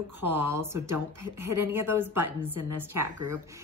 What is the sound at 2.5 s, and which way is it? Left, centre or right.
Speech, right.